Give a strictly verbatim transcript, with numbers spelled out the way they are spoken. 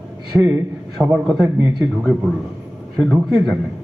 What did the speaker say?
সে সবার কথায় নিচে ঢুকে পড়লো, সে ঢুকতে জানে।